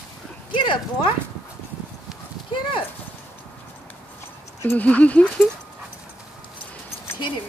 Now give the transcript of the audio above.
Get up, boy. Get up. Get him.